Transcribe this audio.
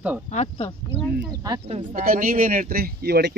ಆಗ್ತಾವ. ಅಕ್ಕ, ನೀವೇನ್ ಹೇಳ್ತೀರಿ ಈ ಅಡಿಕೆ?